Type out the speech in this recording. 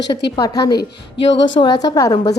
पाठाने योग सोहळ्याचा प्रारंभ.